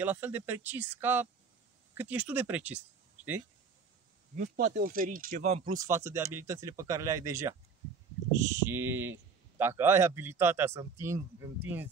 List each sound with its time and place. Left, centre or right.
0.0 s speech: centre
4.4 s speech: right
5.7 s speech: centre